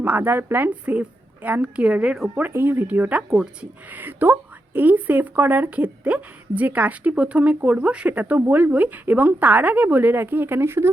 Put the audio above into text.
Mother plant save and কেয়ারের ওপর এই ভিডিওটা করছি। তো এই সেভ করার ক্ষেত্রে যে কাজটি প্রথমে করব সেটা তো বলবোই, এবং তার আগে বলে রাখি, এখানে শুধু